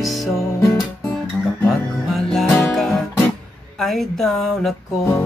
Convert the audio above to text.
Kapag wala ka ay down ako.